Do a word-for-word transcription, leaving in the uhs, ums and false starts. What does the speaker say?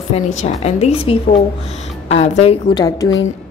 Furniture, and these people are very good at doing.